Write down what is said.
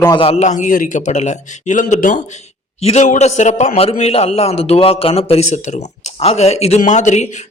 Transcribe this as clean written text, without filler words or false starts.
அது அல்லாஹ் அங்கீகரிக்கப்படலை, இழந்துட்டோம். இதை விட சிறப்பாக மறுமையில் அல்லாஹ் அந்த துவாக்கான பரிசை தருவான். ஆக இது மாதிரி.